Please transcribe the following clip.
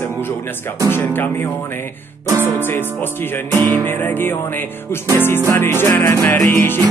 Můžou dneska už jen kamiony, pro soucit s postiženými regiony. Už měsíc tady žereme rýži.